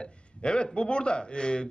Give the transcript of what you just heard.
Evet, bu burada.